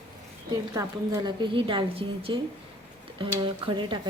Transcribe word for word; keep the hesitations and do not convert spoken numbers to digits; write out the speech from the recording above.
तेल तापून झालं की ही दालचिनीचे खडे टाकायचे.